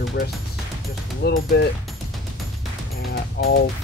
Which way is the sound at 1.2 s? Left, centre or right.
Left.